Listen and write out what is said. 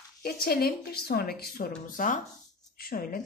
Geçelim bir sonraki sorumuza. Şöyle.